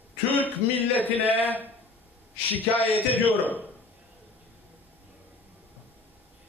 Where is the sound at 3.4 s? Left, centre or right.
Right.